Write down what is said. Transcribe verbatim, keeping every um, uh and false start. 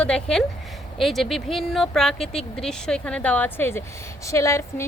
দেখেন, এই যে বিভিন্ন প্রাকৃতিক দৃশ্য এখানে দেওয়া আছে। এই যে সেলাইয়ের।